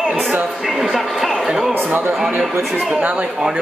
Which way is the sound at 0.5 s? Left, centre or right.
Centre.